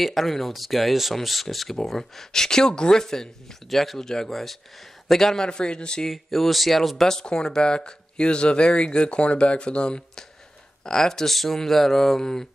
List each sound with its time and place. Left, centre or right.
0.0 s speech: centre; by 6.0 s left
6.0 s speech: centre
7.1 s speech: centre
10.8 s speech: centre